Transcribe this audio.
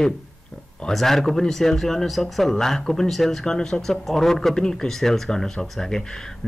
हजारको पनि सेल्स गर्न सक्छ, लाखको पनि सेल्स गर्न सक्छ, करोडको पनि सेल्स गर्न सक्छ के।